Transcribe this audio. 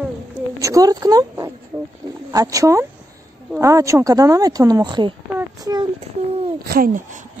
Чӣ корот кунам? Ачон? А, чон када наметонам охи. Хайне.